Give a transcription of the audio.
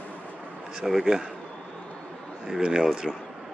¿Sabe qué? Ahí viene otro.